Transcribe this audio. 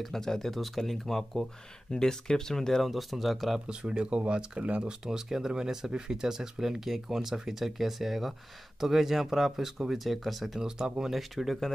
देखना चाहते हैं तो उसका लिंक मैं आपको डिस्क्रिप्शन में दे रहा हूं दोस्तों, जाकर आप उस वीडियो को वॉच कर लेना दोस्तों। उसके अंदर मैंने सभी फीचर्स एक्सप्लेन किए, कौन सा फीचर कैसे आएगा। तो गाइस यहाँ पर आप इसको भी चेक कर सकते हैं दोस्तों। आपको मैं नेक्स्ट वीडियो के अंदर।